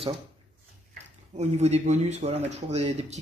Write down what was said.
Ça. Au niveau des bonus, voilà, on a toujours des petits.